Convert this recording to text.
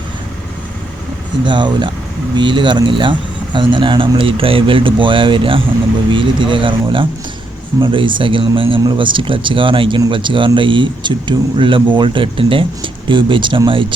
ഇതാവില്ല, wheel കറങ്ങില്ല. അങ്ങനെയാണ് നമ്മൾ ഈ ഡ്രൈവ് ബെൽറ്റ് പോയാൽ വരിക. നമ്മൾ വീല് തീരെ കറങ്ങൂല. നമ്മൾ റേസാക്കി നമ്മൾ first clutch cover അയക്കണം. ക്ലച്ച് കവറിന്റെ ഈ ചുറ്റുമുള്ള ബോൾട്ട് 8-ന്റെ ട്യൂബ് വെച്ചിട്ട് നമ്മൾ അയച്ചു.